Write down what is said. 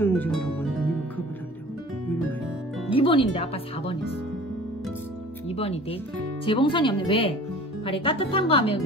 식으로 만든 이건 커버도 안 되고 2번 아니고. 2번인데 아빠 4번 했어. 2번이대. 재봉선이 없네. 왜? 발이 따뜻한 거 하면.